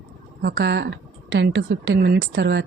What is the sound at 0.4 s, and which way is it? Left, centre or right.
Speech, right.